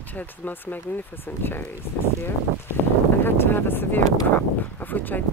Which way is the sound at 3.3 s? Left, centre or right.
Left.